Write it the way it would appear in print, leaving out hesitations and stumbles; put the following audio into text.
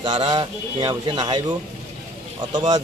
যারা টিঁয়া ফইসা ন হাইবো অথবা।